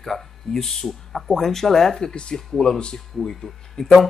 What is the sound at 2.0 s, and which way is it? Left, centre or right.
Speech, left.